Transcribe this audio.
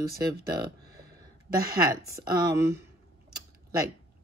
The hats like.